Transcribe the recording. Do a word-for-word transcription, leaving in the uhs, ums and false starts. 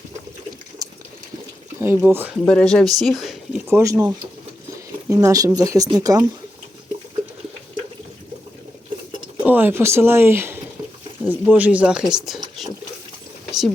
Хай Бог береже всіх і кожного, і нашим захисникам. Ой, посилає Божий захист, щоб всі.